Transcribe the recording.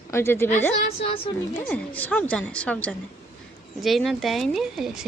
ওই যে দিবে যে, সব জানে, সব জানে, যেই না দেয়নি।